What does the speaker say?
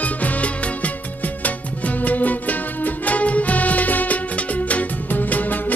(no speech)